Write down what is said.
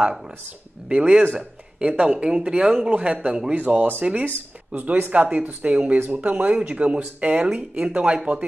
Pitágoras. Beleza? Então, em um triângulo retângulo isósceles, os dois catetos têm o mesmo tamanho, digamos L, então a